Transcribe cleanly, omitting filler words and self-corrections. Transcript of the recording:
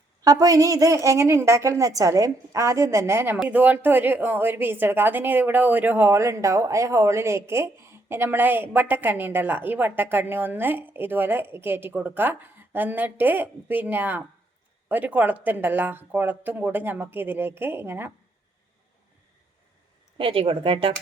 അപ്പോൾ ഇനി ഇത് എങ്ങനെ ഉണ്ടാക്കലെന്ന് വെച്ചാൽ ആദ്യം തന്നെ നമ്മൾ ഇതുപോലത്തെ ഒരു പീസ് എടുക്കുക. അതിന് ഇവിടെ ഒരു ഹോളുണ്ടാവും. ആ ഹോളിലേക്ക് നമ്മളെ വട്ടക്കണ്ണി ഉണ്ടല്ലോ, ഈ വട്ടക്കണ്ണി ഒന്ന് ഇതുപോലെ കയറ്റി കൊടുക്കുക. എന്നിട്ട് പിന്നെ ഒരു കുളത്തുണ്ടല്ലോ, കുളത്തും കൂടെ നമുക്ക് ഇതിലേക്ക് ഇങ്ങനെ കയറ്റി കൊടുക്കാം കേട്ടോ.